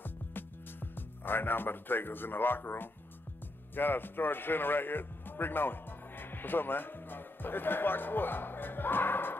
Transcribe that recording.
All right, now I'm about to take us in the locker room. Got our starting center right here, Brignoni. What's up, man? It's the Fox Sports.